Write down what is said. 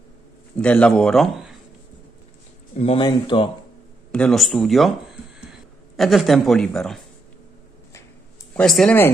del lavoro, il momento dello studio e del tempo libero. Questi elementi.